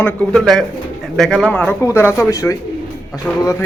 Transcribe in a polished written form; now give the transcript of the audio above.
অনেক কবুতর দেখালাম, আরও কবুতর আছে অবশ্যই। আসলে রোজা।